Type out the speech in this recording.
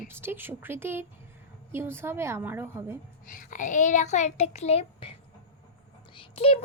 Lipstick সুকৃতির use হবে, আমারও হবে। আর এই দেখো একটা ক্লিপ। ক্লিপ।